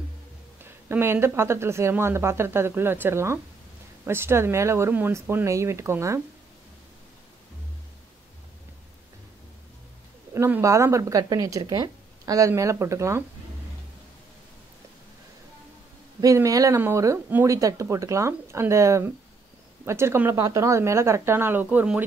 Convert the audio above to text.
நம்ம எந்த பாத்திரத்தில் செய்கிறோமோ அந்த பாத்திரத்தை அதுக்குள்ளே வச்சிடலாம். வச்சுட்டு அது மேலே ஒரு 3 ஸ்பூன் நெய் விட்டுக்கோங்க. நம்ம பாதாம் பருப்பு கட் பண்ணி வச்சுருக்கேன், அதை அது மேலே போட்டுக்கலாம். இப்போ இது மேலே நம்ம ஒரு மூடி தட்டு போட்டுக்கலாம். அந்த வச்சிருக்கோம்ல பாத்திரம், அது மேலே கரெக்டான அளவுக்கு ஒரு மூடி.